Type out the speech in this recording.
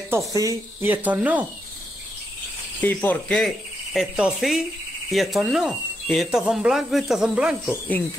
Estos sí y estos no. ¿Y por qué estos sí y estos no? Y estos son blancos y estos son blancos.